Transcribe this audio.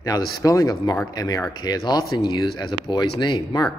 Now, the spelling of Mark, M-A-R-K, is often used as a boy's name, Mark.